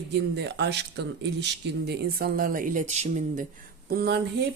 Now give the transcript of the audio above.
Sevgindir, aşkdır, ilişkindir, insanlarla iletişimindir. Bunların hep.